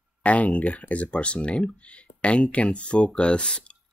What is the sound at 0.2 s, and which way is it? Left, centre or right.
Speech, left.